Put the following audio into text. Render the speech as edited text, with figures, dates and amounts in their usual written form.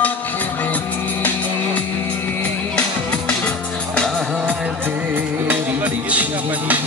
आंखें मेरी राह तेरी बिछी।